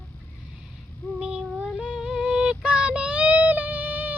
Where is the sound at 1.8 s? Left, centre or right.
Centre.